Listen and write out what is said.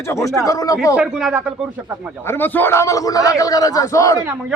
गोष्टी करू नको. रीतसर गुन्हा दाखल करू शकतात माझ्यावर. अरे मग सोड, आम्हाला गुन्हा दाखल करायचा आहे, सोड. ना मग.